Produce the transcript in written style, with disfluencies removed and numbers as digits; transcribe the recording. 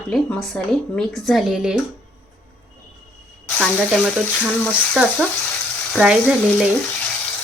आपले मसाले मिक्स झालेले. कांदा टोमॅटो छान मस्त असं फ्राय झालेलं आहे.